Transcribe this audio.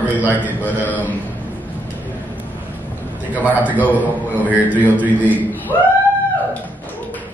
I really liked it, but I think I might have to go with homeboy over here, 303 Lee.